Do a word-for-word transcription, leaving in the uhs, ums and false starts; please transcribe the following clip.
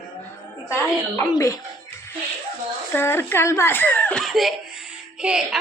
इथं आहे आंबे. तर काल बाजारामध्ये हे.